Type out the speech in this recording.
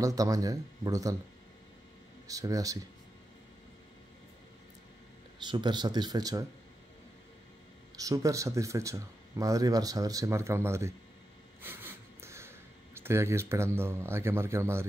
El tamaño, ¿eh? Brutal. Se ve así. Súper satisfecho, ¿eh? Súper satisfecho. Madrid-Barça, a ver si marca el Madrid. Estoy aquí esperando a que marque el Madrid.